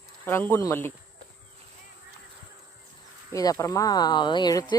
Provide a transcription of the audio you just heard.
Rangoon மல்லி. இது அப்புறமா எடுத்து.